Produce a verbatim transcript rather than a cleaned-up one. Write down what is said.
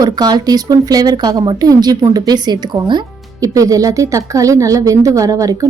ஒரு கால் டீஸ்பூன் ஃப்ளேவருக்காக மட்டும் இஞ்சி பூண்டு பேஸ்ட் சேர்த்துக்கோங்க. இப்போ இது எல்லாத்தையும் தக்காளி நல்லா வெந்து வர வரைக்கும்.